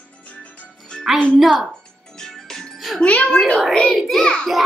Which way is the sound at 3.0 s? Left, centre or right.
Centre.